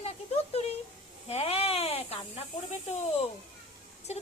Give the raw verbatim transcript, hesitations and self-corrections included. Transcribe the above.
নাকি দুধ তুরি? হ্যাঁ, কান্না করবে তো।